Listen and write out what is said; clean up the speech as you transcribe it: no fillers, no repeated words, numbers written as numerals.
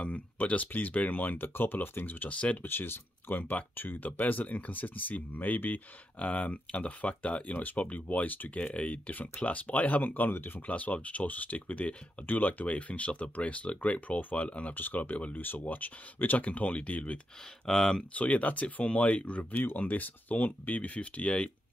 But just please bear in mind the couple of things which I said, which is going back to the bezel inconsistency maybe, and the fact that, you know, it's probably wise to get a different clasp. But I haven't gone with a different clasp. I've just chose to stick with it. I do like the way it finished off the bracelet, great profile, and I've just got a bit of a looser watch, which I can totally deal with. So yeah, that's it for my review on this Thorn BB58.